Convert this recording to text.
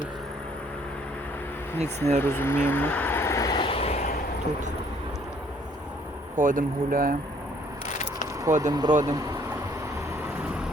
Ніц не розуміємо. Тут ходимо, гуляємо. Ходимо, бродимо.